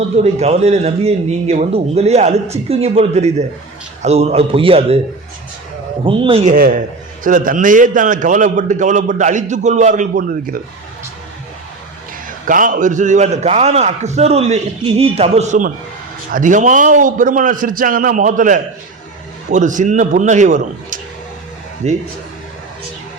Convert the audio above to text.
உம்மத்துடைய கவலையில நபியை நீங்க வந்து உங்களையே அழிச்சுக்குவீங்க போல தெரியுது. அது பொய்யாது, உண்மைங்க. சில தன்னையே தானே கவலைப்பட்டு கவலைப்பட்டு அழித்துக் கொள்வார்கள் போன்று இருக்கிறது. கான அக்சரு லிஹி தபசுமன், அதிகமாக பெருமானார் சிரிச்சாங்கன்னா முகத்தில் ஒரு சின்ன புன்னகை வரும். ஜி.